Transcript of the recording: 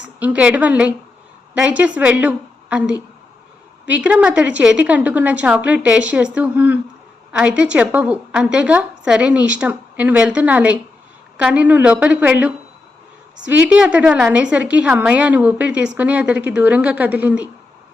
ఇంకేడవన్లే, దయచేసి వెళ్ళు అంది. విక్రమ్ అతడి చేతికి అంటుకున్న చాక్లెట్ టేస్ట్ చేస్తూ, అయితే చెప్పవు అంతేగా, సరే నీ ఇష్టం, నేను వెళ్తున్నాలే, కానీ నువ్వు లోపలికి వెళ్ళు. స్వీటీ అతడు అలా అనేసరికి అమ్మయ్య అని ఊపిరి తీసుకుని అతడికి దూరంగా కదిలింది.